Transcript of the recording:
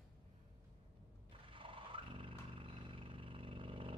(no speech)